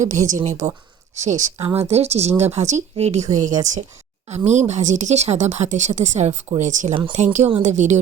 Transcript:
ভেজে নেব। শেষ, আমাদের চিচিঙ্গা ভাজি রেডি হয়ে গেছে। আমি এই ভাজিটিকে সাদা ভাতের সাথে সার্ভ করেছিলাম। Thank you আমাদের ভিডিও।